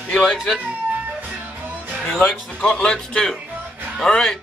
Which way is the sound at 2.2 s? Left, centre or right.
Centre.